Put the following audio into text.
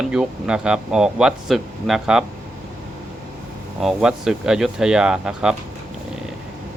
ยุคนะครับ ออกวัดศึกนะครับ ออกวัดศึกอยุธยานะครับ